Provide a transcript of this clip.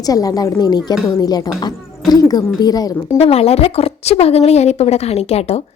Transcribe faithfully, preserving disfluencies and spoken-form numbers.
അല്ലാണ്ട് അവിടെ നിന്ന് എണീക്കാൻ തോന്നിയില്ല കേട്ടോ, അത്രയും ഗംഭീരമായിരുന്നു. എന്റെ വളരെ കുറച്ച് ഭാഗങ്ങൾ ഞാനിപ്പോൾ ഇവിടെ കാണിക്കാം കേട്ടോ.